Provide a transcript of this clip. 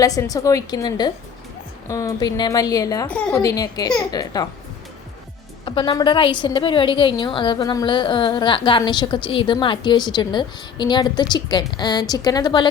എസൻസൊക്കെ ഒഴിക്കുന്നുണ്ട്. പിന്നെ മല്ലിയില പുതിനയൊക്കെ ഇട്ടിട്ട് കേട്ടോ. അപ്പോൾ നമ്മുടെ റൈസിന്റെ പരിപാടി കഴിഞ്ഞു. അതപ്പോൾ നമ്മൾ ഗാർണിഷൊക്കെ ചെയ്ത് മാറ്റി വെച്ചിട്ടുണ്ട്. ഇനി അടുത്ത് ചിക്കൻ അതുപോലെ.